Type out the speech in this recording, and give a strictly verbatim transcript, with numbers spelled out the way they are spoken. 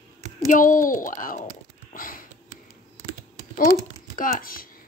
Yo, ow. Oh, gosh.